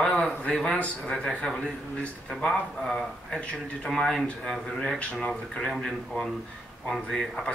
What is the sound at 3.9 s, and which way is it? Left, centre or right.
A man's voice, centre.